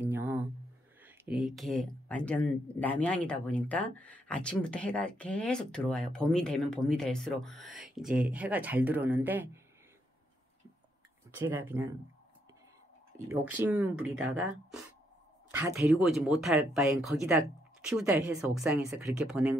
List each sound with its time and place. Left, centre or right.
0.0 s a sound: centre
1.0 s speech: centre
11.3 s speech: centre
13.3 s speech: centre